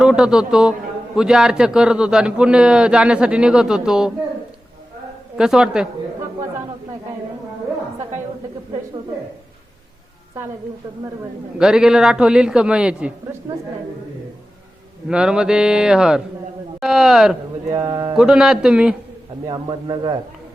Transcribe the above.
उठत होतो, पूजा अर्चा करत होतो आणि पुण्य जाण्यासाठी निघत होतो. कसं वाटतंय? थकवा जाणवत नाही, काही नाही. सकाळी उठलं की फ्रेश होतो, चालायला होतं नर्मदे. घरी गेल्यावर आठवण येईल का मग याची? प्रश्नच नाही. नर्मदे हर. तर कुठून आहात तुम्ही? आम्ही अहमदनगर.